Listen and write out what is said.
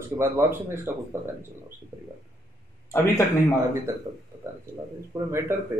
उसके बाद वापसी में इसका कुछ पता नहीं चला उसके परिवार का। अभी तक नहीं मालूम। अभी तक पता नहीं चला। तो इस पूरे मैटर पे।